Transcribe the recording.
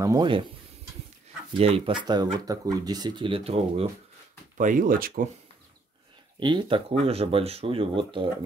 На море я ей поставил вот такую 10-литровую поилочку и такую же большую вот.